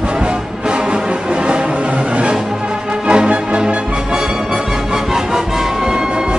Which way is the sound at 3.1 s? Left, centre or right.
Right.